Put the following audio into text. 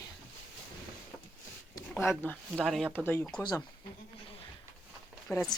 Ладно, зараз я подаю козам. Вперед.